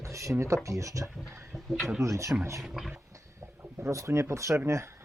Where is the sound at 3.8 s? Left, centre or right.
Right.